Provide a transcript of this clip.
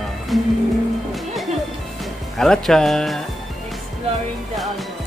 Kalacha! Exploring the ano.